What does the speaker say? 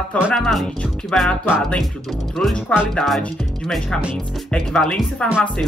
Laboratório analítico que vai atuar dentro do controle de qualidade de medicamentos, equivalência farmacêutica.